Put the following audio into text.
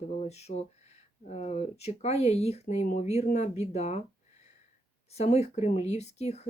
Що чекає їх неймовірна біда самих кремлівських.